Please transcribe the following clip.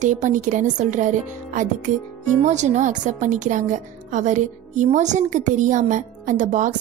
Stay பண்ணிக்கிறேன்னு சொல்கிறாரு. அதுக்கு இமோஜனும் அக்செப்ட் பண்ணிக்கிறாங்க. அவர் இமோஜனுக்கு தெரியாமல் அந்த பாக்ஸ்.